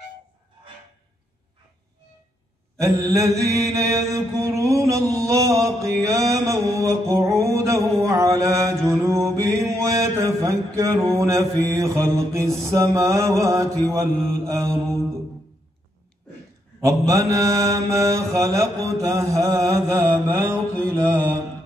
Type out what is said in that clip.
الذين يذكرون الله قياما وقعودا وعلى جنوبهم ويتفكرون في خلق السماوات والأرض ربنا ما خلقت هذا باطلا.